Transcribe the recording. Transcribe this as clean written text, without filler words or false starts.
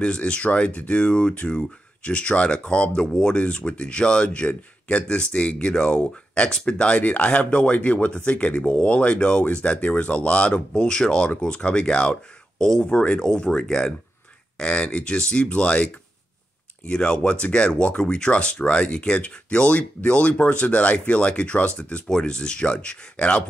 Is trying to do to just try to calm the waters with the judge and get this thing, you know, expedited. I have no idea what to think anymore. All I know is that there is a lot of bullshit articles coming out over and over again. And it just seems like, you know, once again, what can we trust, right? You can't, the only person that I feel I can trust at this point is this judge. And I'll